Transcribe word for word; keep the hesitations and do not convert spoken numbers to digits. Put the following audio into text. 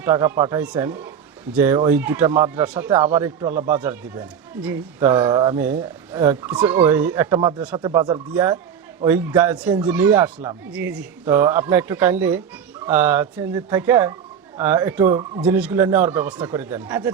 টাকা পাঠাইছেন যে ওই দুটা মাদ্রাসাতে আবার একটু আল্লাহ বাজার দিবেন। জি। তো আমি আহ, কিছু ওই একটা মাদ্রাসাতে বাজার দিয়া ওই সিএনজি নিয়ে আসলাম। জি জি। তো আপনি একটু কাইন্ডলি সিএনজি থেকে আহ, একটু জিনিসগুলো নেওয়ার ব্যবস্থা করে দেন। আচ্ছা।